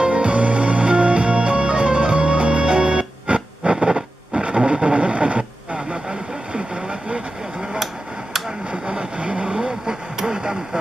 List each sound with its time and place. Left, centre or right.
0.0 s music: right
3.8 s a sound: right
4.4 s a sound: right
4.7 s radio: right
6.0 s vehicle: right
8.8 s vehicle: right